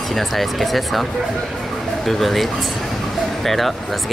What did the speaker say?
Si no sabes qué es eso, Google it. Pero los